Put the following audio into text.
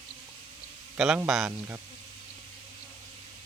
กำลังบานครับ